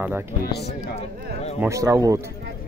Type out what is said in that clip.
Aqui. Mostrar o outro.